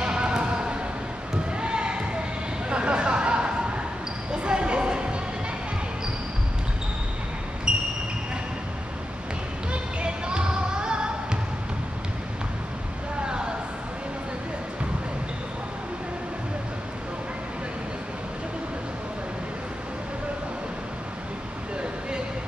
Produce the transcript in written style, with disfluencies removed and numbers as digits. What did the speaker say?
抑えて。